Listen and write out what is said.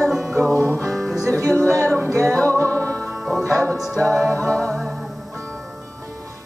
'Em go, 'cause if you let 'em get old, old habits die hard.